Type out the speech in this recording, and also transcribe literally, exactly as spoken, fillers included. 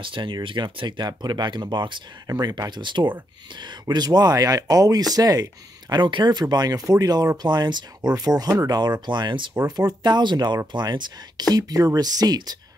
ten years. You're gonna have to take that, put it back in the box, and bring it back to the store. Which is why I always say, I don't care if you're buying a forty dollar appliance or a four hundred dollar appliance or a four thousand dollar appliance, keep your receipt.